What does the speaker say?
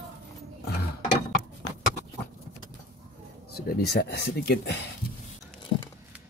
Sudah bisa sedikit.